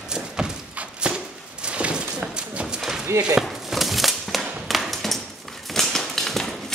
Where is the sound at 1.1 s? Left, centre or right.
Right.